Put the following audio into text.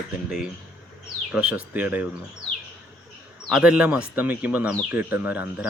ത്തിന്റെയും പ്രശസ്തിയുടെയും ഒന്നും. അതെല്ലാം അസ്തമിക്കുമ്പോൾ നമുക്ക് കിട്ടുന്ന ഒരു.